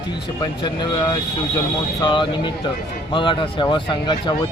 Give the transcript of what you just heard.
395व्या शिवजन्मोत्सवानिमित्त मराठा सेवा संघाच्या वतीने.